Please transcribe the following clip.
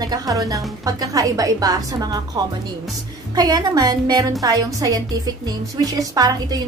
Nagkakaroon ng pagkakaiba-iba sa mga common names. Kaya naman, meron tayong scientific names, which is parang ito yung